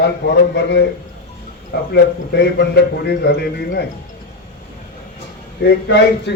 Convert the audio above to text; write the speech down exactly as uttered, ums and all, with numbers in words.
काल फॉर्म भरले, आपल्या कुठेही बंडखोरी झालेली नाही. एकाही.